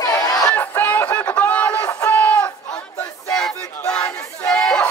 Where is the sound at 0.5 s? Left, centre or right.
Left.